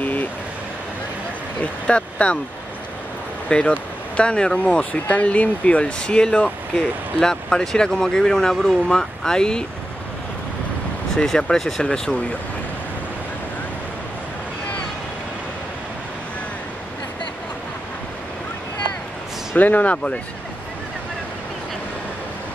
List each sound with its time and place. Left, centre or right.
0.0 s vehicle: left
1.6 s speech: centre
3.4 s speech: centre
11.1 s speech: centre
19.5 s speech: left